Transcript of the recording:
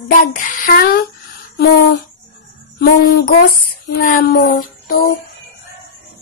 Daghang munggos nga motubo.